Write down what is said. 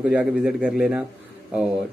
को जाके विजिट कर लेना। और।